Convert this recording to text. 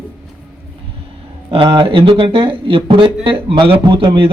ఎందుకంటే ఎప్పుడైతే మగపూత మీద